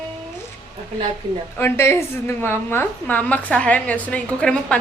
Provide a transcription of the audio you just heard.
వంట చేస్తుంది మా అమ్మ. మా అమ్మకు సహాయం చేస్తున్నా. ఇంకొకరేమో.